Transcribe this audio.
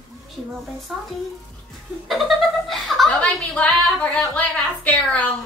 She's a little bit salty. Don't make me laugh. I got wet mascara on.